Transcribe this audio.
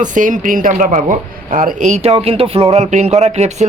Same print আমরা পাবো। আর এইটাও কিন্তু ফ্লোরাল প্রিন্ট করা ক্রেপসিল।